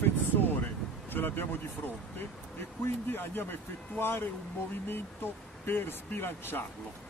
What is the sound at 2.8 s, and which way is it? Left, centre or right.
A man's voice, left.